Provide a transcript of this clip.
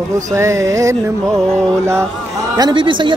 हुसैन मौला। यानी बीबी सैयद।